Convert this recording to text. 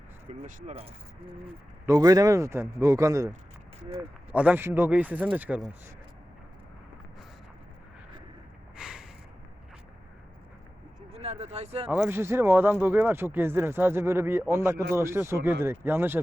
Fırlaşırlar ama. Dogo'yu demedim zaten. Doğukan dedim. Evet. Adam şimdi Dogo'yu istesen de çıkarmaz. Üçüncü nerede Tyson? Ama bir şey söyleyeyim mi? O adam Dogo'yu var çok gezdiririm. Sadece böyle bir 10 dakika dolaştırıyor, sokuyor direkt. Yanlış.